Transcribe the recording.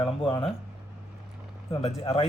വിളമ്പുവാണ്. ഇതുണ്ട്.